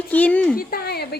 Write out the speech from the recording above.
กิน ที่ใต้อะไป